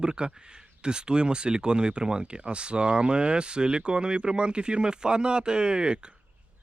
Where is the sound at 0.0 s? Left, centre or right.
Right.